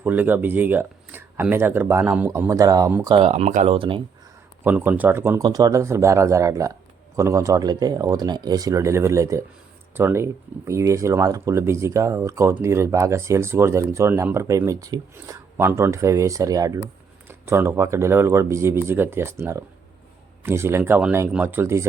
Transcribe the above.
ఫుల్గా బిజీగా అమ్మే దగ్గర బాగానే అమ్మకాలు అవుతున్నాయి. కొన్ని కొన్ని చోట్ల అసలు బేరాలు జరగట్లే. కొన్ని కొన్ని చోట్ల అయితే అవుతున్నాయి ఏసీలో డెలివరీలు అయితే. చూడండి, ఈ ఏసీలో మాత్రం ఫుల్ బిజీగా వర్క్ అవుతుంది. ఈరోజు బాగా సేల్స్ కూడా జరిగింది. చూడండి, నెంబర్ 5 మిర్చి 125 వేసారు యార్డులు. చూడండి, ఒక పక్క డెలివరీ కూడా బిజీ బిజీగా తీస్తున్నారు. ఏసీలు ఇంకా ఉన్నాయి, ఇంకా మచ్చులు తీసే.